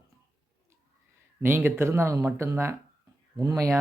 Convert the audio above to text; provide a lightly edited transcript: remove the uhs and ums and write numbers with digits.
நீங்கள் திருந்தினால் மட்டும்தான் உண்மையான.